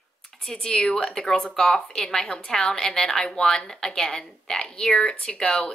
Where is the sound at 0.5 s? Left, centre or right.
Centre.